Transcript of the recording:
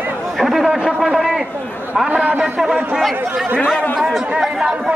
শুধু দর্শক মন্ডলী, আমরা দেখতে পাচ্ছি। লাল।